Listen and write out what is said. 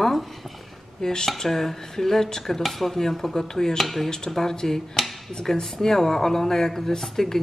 Jeszcze chwileczkę dosłownie ją pogotuję, żeby jeszcze bardziej zgęstniała, ale ona jak wystygnie,